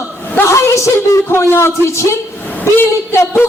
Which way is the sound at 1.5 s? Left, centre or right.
Left.